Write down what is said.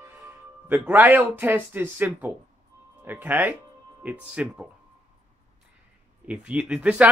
The Grail test is simple, okay? It's simple. This